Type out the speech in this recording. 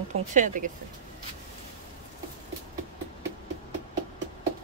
통 쳐야 되겠어요.